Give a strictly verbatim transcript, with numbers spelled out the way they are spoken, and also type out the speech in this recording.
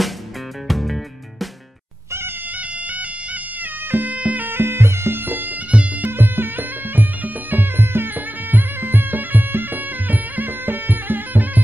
(no speech)